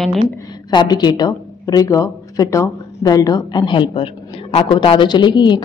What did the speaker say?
Fabricator, rigger, fitter, welder and helper. आपको बताते चले कि ये